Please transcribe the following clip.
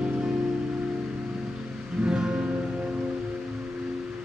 (no speech)